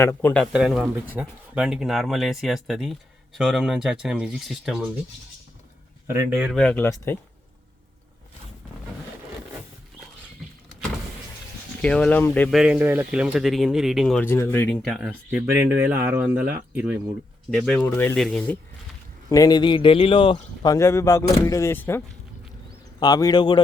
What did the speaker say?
నడుపుకుంటూ వస్తారని పంపించిన. బండికి నార్మల్ ఏసీ వస్తుంది. షోరూమ్ నుంచి వచ్చిన మ్యూజిక్ సిస్టమ్ ఉంది. రెండు ఎయిర్ బ్యాగులు వస్తాయి. కేవలం 72,000 కిలోమీటర్ తిరిగింది. Reading original reading 72,623, 73,000 తిరిగింది. నేను ఇది ఢిల్లీలో పంజాబీ బాగ్లో వీడియో చేసిన, ఆ వీడియో కూడా.